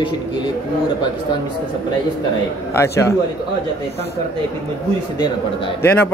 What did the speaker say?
के लिए पूरा पाकिस्तान में इसका सप्लाई इस तरह है। अच्छा, वाले तो आ जाते हैं, तंग करते हैं, फिर मजबूरी से देना पड़ता है। देना।